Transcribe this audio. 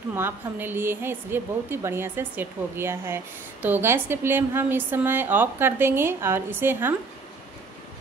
माप हमने लिए हैं, इसलिए बहुत ही बढ़िया से सेट हो गया है। तो गैस के फ्लेम हम इस समय ऑफ कर देंगे और इसे हम।